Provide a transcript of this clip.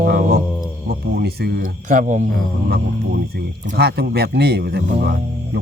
ว่าปูนี่ซื่อ ครับผม เออเพิ่นมักว่าปูนี่ซื่อจังพระจังแบบนี้ว่าซั่นเพิ่นว่า ยก